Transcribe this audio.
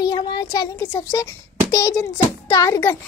ये हमारे चैनल की सबसे तेज रफ्तार गन।